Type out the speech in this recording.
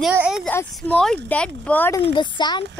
There is a small dead bird in the sand.